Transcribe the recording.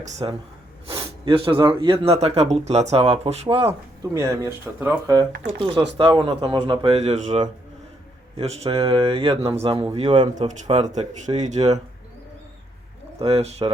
Jeszcze jedna taka butla cała poszła. Tu miałem jeszcze trochę. To tu zostało, no to można powiedzieć, że jeszcze jedną zamówiłem, to w czwartek przyjdzie. To jeszcze